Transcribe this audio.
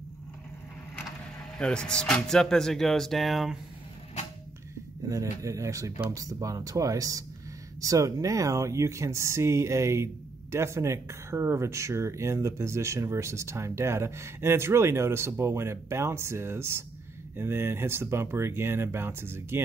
Notice it speeds up as it goes down, and then it actually bumps the bottom twice. So now you can see a definite curvature in the position versus time data, and it's really noticeable when it bounces and then hits the bumper again and bounces again.